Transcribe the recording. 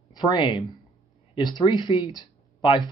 Frame is 3 feet by